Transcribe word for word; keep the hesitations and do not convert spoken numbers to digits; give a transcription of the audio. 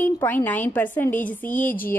Point nine percentage C A G.